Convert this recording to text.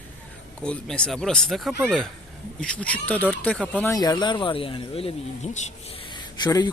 Mesela burası da kapalı. 3.30'da 4'te kapanan yerler var yani. Öyle bir ilginç. Şöyle.